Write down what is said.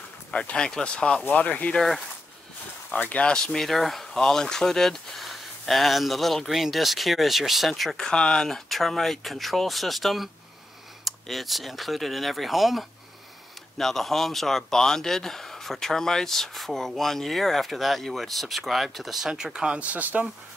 Our tankless hot water heater, our gas meter, all included. And the little green disc here is your Sentricon termite control system. It's included in every home. Now the homes are bonded for termites for 1 year. After that, you would subscribe to the Sentricon system.